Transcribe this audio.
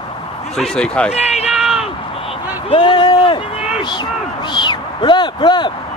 CCK. Ref, ref.